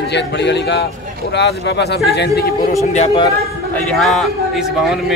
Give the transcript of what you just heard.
पंचायत बड़ियाली का। और आज बाबा साहब की जयंती की पूर्व संध्या पर यहाँ इस भवन में।